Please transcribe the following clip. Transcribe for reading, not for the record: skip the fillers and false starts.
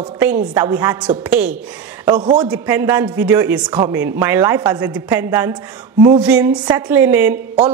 Things that we had to pay. A whole dependent video is coming. My life as a dependent, moving, settling in, all.